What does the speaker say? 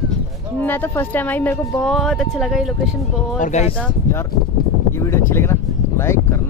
मैं तो first time I, मेरे को बहुत अच्छा लगा ये लोकेशन, बहुत और गाइस यार ये वीडियो अच्छी लगे ना लाइक करना।